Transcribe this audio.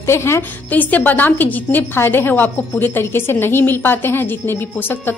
हैं तो इससे बादाम के जितने फायदे हैं वो आपको पूरे तरीके से नहीं मिल पाते हैं, जितने भी पोषक तत्व।